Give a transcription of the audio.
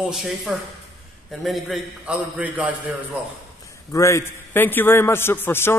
Schaefer, and many other great guys there as well. Great. Thank you very much for showing.